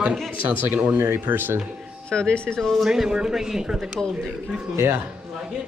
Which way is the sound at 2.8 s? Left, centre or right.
Centre.